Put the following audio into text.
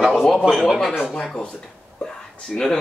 What about them white girls at the backs? You know them.